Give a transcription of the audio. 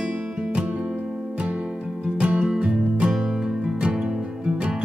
(no speech)